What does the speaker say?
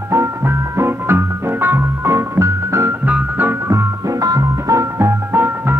(no speech)